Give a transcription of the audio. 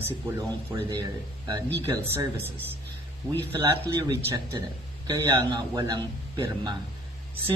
Si Pulong for their legal services. We flatly rejected it. Kaya nga walang pirma.